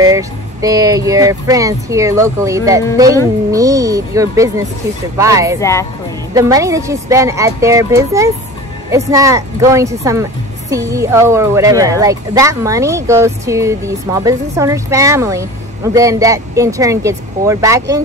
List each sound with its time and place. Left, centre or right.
0.0 s speech: centre
5.6 s speech: centre
6.3 s speech: centre